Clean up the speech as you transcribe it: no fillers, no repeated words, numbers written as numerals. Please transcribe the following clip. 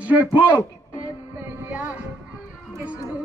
Poke.